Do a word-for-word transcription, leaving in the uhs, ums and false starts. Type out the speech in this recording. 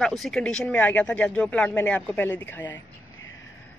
उसी कंडीशन में आ गया था जो प्लांट मैंने आपको पहले दिखाया है।